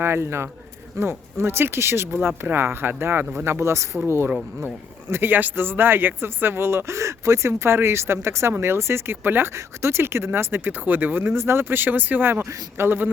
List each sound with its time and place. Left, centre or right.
0.0 s speech: right